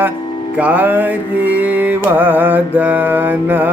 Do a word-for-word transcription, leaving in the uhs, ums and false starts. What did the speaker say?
കരിവദന.